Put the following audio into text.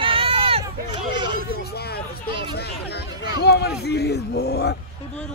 Who I want to see this, boy?